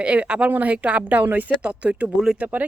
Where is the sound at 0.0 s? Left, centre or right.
Centre.